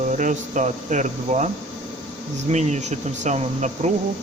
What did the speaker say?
Реостат R2, змінюючи тим самим напругу.